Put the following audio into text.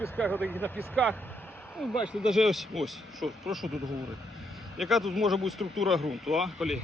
Пісках, отаких на пісках. Ну, бачите, навіть ось, про що тут говорити? Яка тут може бути структура ґрунту, а, колеги?